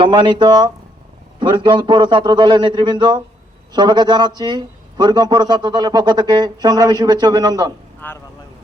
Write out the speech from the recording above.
সম্মানিত ফরিদগঞ্জ পৌর ছাত্র দলের নেতৃবৃন্দ, সবাইকে জানাচ্ছি ফরিদগঞ্জ পৌর ছাত্র দলের পক্ষ থেকে সংগ্রামী শুভেচ্ছা অভিনন্দন।